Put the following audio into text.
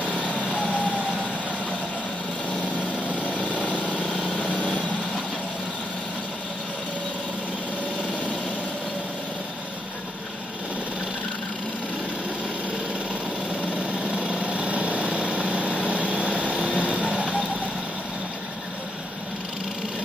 (no speech)